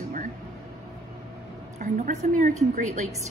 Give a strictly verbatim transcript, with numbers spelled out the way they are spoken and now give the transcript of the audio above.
Our North American Great Lakes.